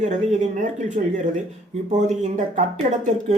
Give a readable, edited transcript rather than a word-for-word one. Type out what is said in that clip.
இது மேற்கில் செல்கிறது. இப்போது இந்த கட்டிடத்திற்கு.